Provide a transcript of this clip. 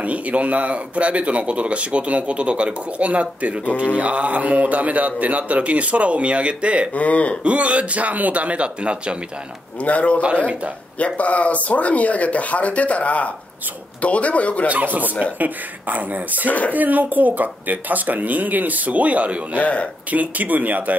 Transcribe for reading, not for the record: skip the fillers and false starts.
いろんなプライベートのこととか仕事のこととかでこうなってる時に、ああもうダメだってなった時に空を見上げて、うーじゃあもうダメだってなっちゃうみたいな。なるほどね。あるみたい。やっぱ空見上げて晴れてたらどうでもよくなりますもんね。あのね、晴天の効果って確かに人間にすごいあるよね。気分に与え